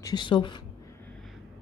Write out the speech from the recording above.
Часов.